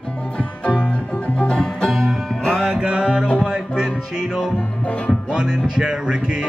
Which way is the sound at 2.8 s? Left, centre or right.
Right.